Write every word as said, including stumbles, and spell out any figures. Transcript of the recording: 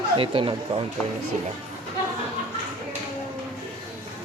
Ito, nag-counter na sila.